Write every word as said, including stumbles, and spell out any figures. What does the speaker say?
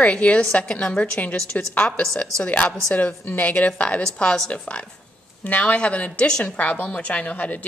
Right here, the second number changes to its opposite, so the opposite of negative five is positive five. Now I have an addition problem, which I know how to do.